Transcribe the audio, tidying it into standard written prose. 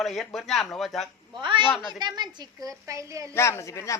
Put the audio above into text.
ละเฮ็ดเบิดยามแล้วว่าจัก บ่ ยามน่ะสิ มีแต่มันสิเกิดไปเรื่อยๆ ยามน่ะสิเป็นยาม